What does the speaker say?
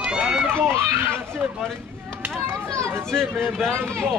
Bat on the ball, Steve. That's it, buddy. That's it, man. Bat on the ball.